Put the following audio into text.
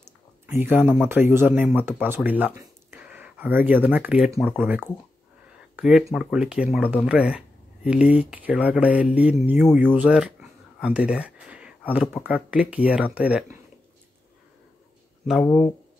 ಈಗ ನಮ್ಮ ಹತ್ರ ಯೂಸರ್ ನೇಮ್ ಮತ್ತು ಪಾಸ್ವರ್ಡ್ ಇಲ್ಲ, ಹಾಗಾಗಿ ಅದನ್ನು ಕ್ರಿಯೇಟ್ ಮಾಡ್ಕೊಳ್ಬೇಕು. ಕ್ರಿಯೇಟ್ ಮಾಡ್ಕೊಳ್ಳಿಕ್ಕೆ ಏನು ಮಾಡೋದು ಅಂದರೆ, ಇಲ್ಲಿ ಕೆಳಗಡೆಯಲ್ಲಿ ನ್ಯೂ ಯೂಸರ್ ಅಂತಿದೆ, ಅದ್ರ ಪಕ್ಕ ಕ್ಲಿಕ್ here ಅಂತ ಇದೆ. ನಾವು